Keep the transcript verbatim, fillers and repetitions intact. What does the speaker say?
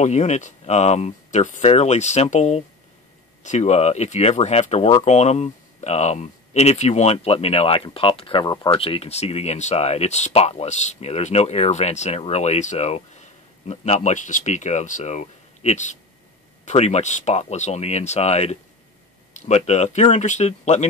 Unit. Um, they're fairly simple to, uh, if you ever have to work on them. Um, and if you want, let me know. I can pop the cover apart so you can see the inside. It's spotless. You know, there's no air vents in it really, so not much to speak of. So it's pretty much spotless on the inside. But uh, if you're interested, let me